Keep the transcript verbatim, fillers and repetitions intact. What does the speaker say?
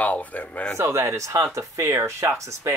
All of them, man. So that is Honta Fair shock suspension.